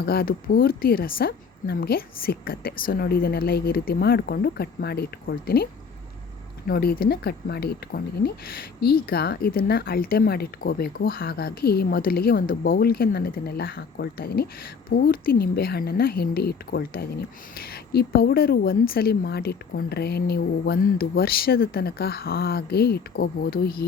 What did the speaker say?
ಆಗ ಅದು ಪೂರ್ತಿ ರಸ ನಮಗೆ ಸಿಕ್ಕತ್ತೆ. ಸೊ ನೋಡಿ, ಇದನ್ನೆಲ್ಲ ಈಗ ಈ ರೀತಿ ಮಾಡಿಕೊಂಡು ಕಟ್ ಮಾಡಿ ಇಟ್ಕೊಳ್ತೀನಿ. ನೋಡಿ, ಇದನ್ನು ಕಟ್ ಮಾಡಿ ಇಟ್ಕೊಂಡಿದ್ದೀನಿ. ಈಗ ಇದನ್ನು ಅಳತೆ ಮಾಡಿ ಇಟ್ಕೋಬೇಕು. ಹಾಗಾಗಿ ಮೊದಲಿಗೆ ಒಂದು ಬೌಲ್ಗೆ ನಾನು ಇದನ್ನೆಲ್ಲ ಹಾಕ್ಕೊಳ್ತಾ ಇದ್ದೀನಿ. ಪೂರ್ತಿ ನಿಂಬೆಹಣ್ಣನ್ನು ಹಿಂಡಿ ಇಟ್ಕೊಳ್ತಾ ಇದ್ದೀನಿ. ಈ ಪೌಡರು ಒಂದ್ಸಲಿ ಮಾಡಿಟ್ಕೊಂಡ್ರೆ ನೀವು ಒಂದು ವರ್ಷದ ತನಕ ಹಾಗೆ ಇಟ್ಕೋಬೋದು.